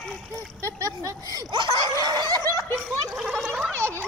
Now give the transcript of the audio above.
What are you doing?